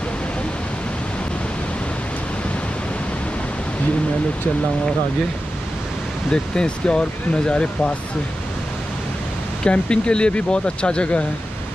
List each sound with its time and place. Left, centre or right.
6.3 s speech: left
9.7 s speech: left